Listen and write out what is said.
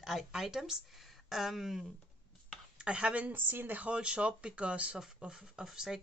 items. I haven't seen the whole shop because of sake.